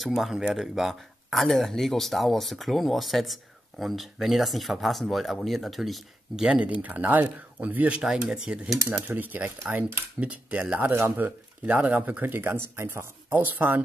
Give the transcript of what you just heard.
Machen werde über alle Lego Star Wars The Clone Wars Sets. Und wenn ihr das nicht verpassen wollt, abonniert natürlich gerne den Kanal. Und wir steigen jetzt hier hinten natürlich direkt ein mit der Laderampe. Die Laderampe könnt ihr ganz einfach ausfahren.